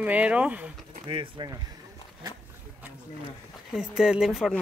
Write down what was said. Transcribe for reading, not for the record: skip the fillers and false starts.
Primero, Nee, ist länger. Esta es la información.